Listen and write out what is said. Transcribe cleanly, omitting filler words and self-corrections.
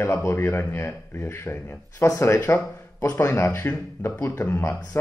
Elaboriranje rješenja. Sva sreća, postoji način da putem Maxa.